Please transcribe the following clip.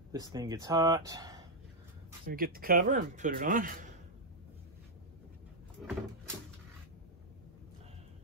This thing gets hot. Let me get the cover and put it on.